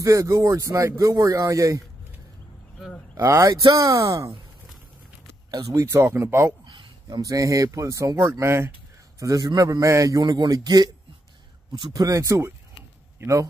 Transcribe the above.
Did good work, Snipe. Good work, Anya. All right, time. As we talking about. You know what I'm saying? Here, putting some work, man. So just remember, man, you're only going to get what you put into it. You know?